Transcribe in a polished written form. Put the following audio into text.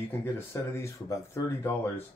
You can get a set of these for about $30.